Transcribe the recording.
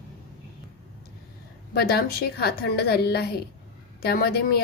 बदाम शेक हा थंड झालेला आहे. त्यामध्ये मी